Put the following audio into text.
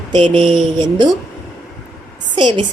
ಎಂದು ಸೇವಿಸಿ.